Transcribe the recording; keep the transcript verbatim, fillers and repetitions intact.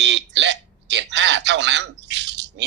และเจ็ดห้าเท่านั้น มี